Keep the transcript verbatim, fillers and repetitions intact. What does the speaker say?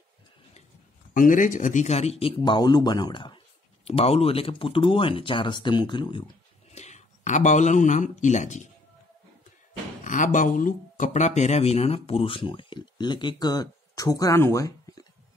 અંગ્રેજ અધિકારી એક બાવલું બનાવડાવે. બાવલું એટલે કે પૂતળું હોય ને, ચાર રસ્તે મૂકેલું એવું. આ બાવલાનું નામ ઇલાજી. આ બાવલું કપડાં પહેર્યા વિનાના પુરુષનું હોય, એટલે કે એક છોકરાનું હોય.